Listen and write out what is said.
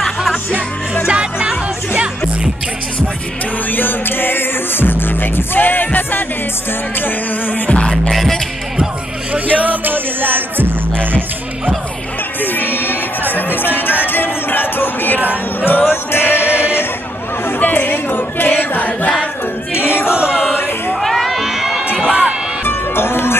Tengo que bailar contigo hoy.